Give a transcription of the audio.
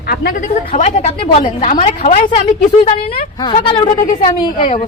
আপনাকে যে কিছু খাওয়াই থাকে আপনি বলেন যে আমারে খাওয়াইছে, আমি কিছুই জানি না, সকালে উঠে দেখেছি আমি এই অবস্থা।